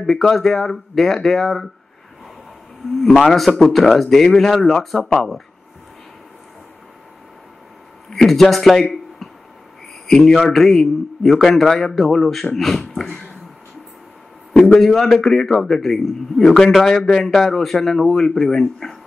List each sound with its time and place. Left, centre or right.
0.0 s a man's voice: centre
3.0 s a man's voice: centre
8.1 s a man's voice: centre
10.0 s a man's voice: centre
14.8 s a man's voice: centre